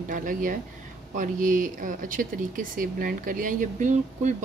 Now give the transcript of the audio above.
डाला गया है और ये अच्छे तरीके से ब्लेंड कर लिया। ये बिल्कुल।